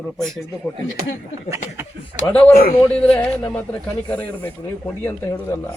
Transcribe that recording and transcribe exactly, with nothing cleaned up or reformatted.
ರೂಪಾಯಿ ತೆಗೆದು ಕೊಟ್ಟಿದ್ದೀನಿ. ಬಡವರನ್ನು ನೋಡಿದ್ರೆ ನಮ್ಮ ಹತ್ರ ಕನಿಕರ ಇರಬೇಕು. ನೀವು ಕೊಡಿ ಅಂತ ಹೇಳುದಲ್ಲ.